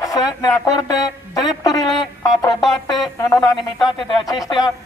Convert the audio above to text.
Să ne acorde drepturile aprobate în unanimitate de aceștia.